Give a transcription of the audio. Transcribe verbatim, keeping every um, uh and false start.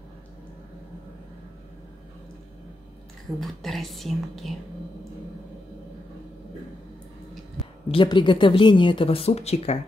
Как будто росинки. Для приготовления этого супчика.